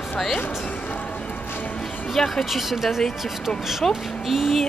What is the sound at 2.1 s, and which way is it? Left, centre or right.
Speech, centre.